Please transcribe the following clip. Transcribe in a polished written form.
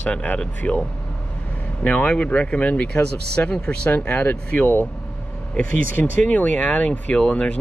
Added fuel. Now I would recommend, because of 7% added fuel, if he's continually adding fuel and there's